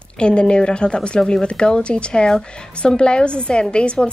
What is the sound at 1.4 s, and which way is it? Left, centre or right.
Speech, left.